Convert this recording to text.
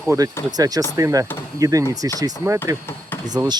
Ходить оця частина, єдині ці 6 метрів, залишається.